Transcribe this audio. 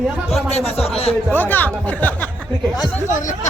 नियमाप्रमाणे मात्र हा खेळ हो का? त्याला म्हणतात क्रिकेट.